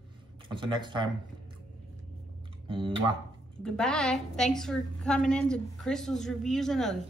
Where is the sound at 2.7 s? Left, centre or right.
Centre.